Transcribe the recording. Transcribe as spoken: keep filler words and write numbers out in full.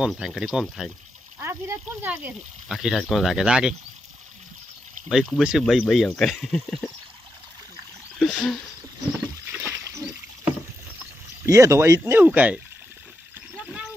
કોમ થાય ઘડી કોમ થાય. આખી રાત કોણ જાગે છે? આખી રાત કોણ જાગે? જાગે ભાઈ ખૂબ છે, ભાઈ ભાઈ એમ કરે. ये तो इतने हुकाय.